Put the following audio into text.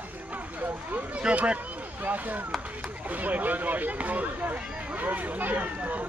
Let's go, Brick.